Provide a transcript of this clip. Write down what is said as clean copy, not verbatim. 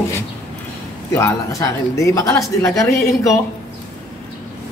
Tiwala ka sa akin. Di makalas, di lagariin ko.